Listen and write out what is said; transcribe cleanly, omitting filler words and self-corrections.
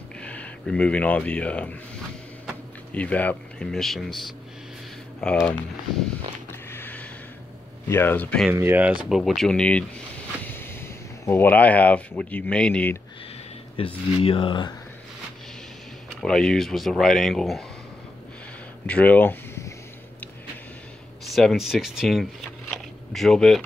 Removing all the evap emissions. Yeah, it was a pain in the ass, but what you'll need, well, what I have, what you may need, is the what I used was the right angle drill, 7/16 drill bit.